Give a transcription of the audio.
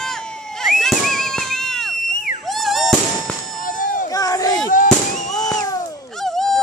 Karen!